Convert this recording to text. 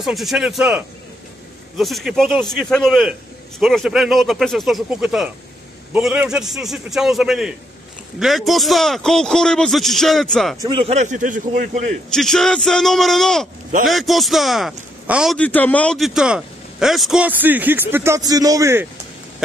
Съм чеченеца. За всички поздрав, за всички фенове. Скоро ще правим новата песен с Тошо Куката. Благодаря, момчета, че си дошли специално за мене. Гледай какво става, колко хора има за чеченеца. Че ми докарахте тези хубави коли. Чеченеца е номер едно. Да. Гледай какво става. Аудита, Маудита, С-класи, X5 нови.